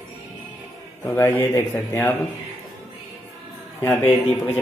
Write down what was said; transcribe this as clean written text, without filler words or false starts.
तो गाइस ये देख सकते हैं आप, यहाँ पे दीपक।